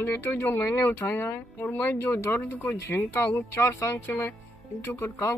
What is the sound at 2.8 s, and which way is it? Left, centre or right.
Speech, left.